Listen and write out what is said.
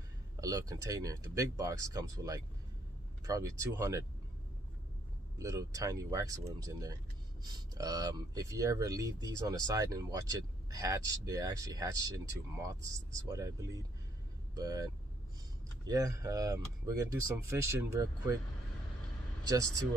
A little container. The big box comes with like probably 200 little tiny waxworms in there. If you ever leave these on the side and watch it hatch, they actually hatch into moths, is what I believe. But yeah, we're gonna do some fishing real quick just to